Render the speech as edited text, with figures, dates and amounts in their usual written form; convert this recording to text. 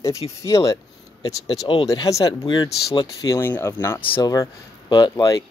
If you feel it, it's old. It has that weird slick feeling of not silver, but